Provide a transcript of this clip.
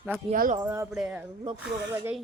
બાકી હાલો, હવે આપણે વ્લોગ પૂરો કરવા જઈએ.